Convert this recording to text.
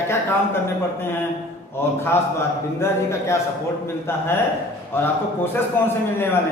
क्या काम करने पड़ते हैं और ख़ास बात बिंद्रा जी का क्या सपोर्ट मिलता है और आपको कोर्सेज कौन से मिलने वाले।